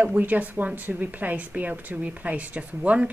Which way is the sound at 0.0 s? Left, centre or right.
Right.